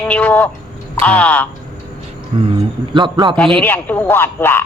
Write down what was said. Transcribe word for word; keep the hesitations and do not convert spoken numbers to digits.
อยู่อ่า อืมรอบรอบนี้ ก็ได้เลี้ยงทุกงวดล่ะ